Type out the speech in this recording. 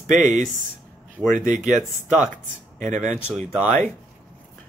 Space where they get stuck and eventually die.